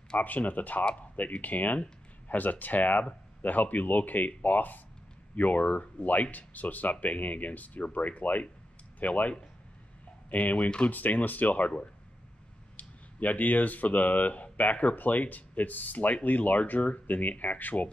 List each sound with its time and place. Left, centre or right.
0.2 s speech: left
10.3 s speech: left
10.9 s speech: left